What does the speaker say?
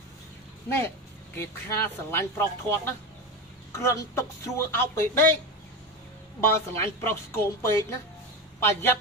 ណែគេថាស្រឡាញ់ប្រុសធាត់ណាក្រិនទុកស្រួលអោបពេលដេកបើស្រឡាញ់ប្រុសស្គមពេកណាប្រយ័ត្ន។